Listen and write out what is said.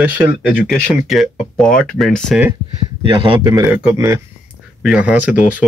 Special education के apartments हैं यहाँ पे मेरे अकब में, यहाँ से 200।